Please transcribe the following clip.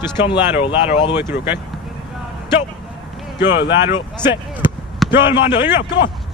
Just come lateral, lateral all the way through, okay? Go. Good, lateral, set. Good, Mondo, here you go, come on.